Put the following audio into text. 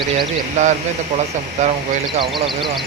தெரியாது. எல்லாருமே இந்த குலசை முத்தாரம்மன் கோயிலுக்கு அவ்வளோ பேர் வந்து.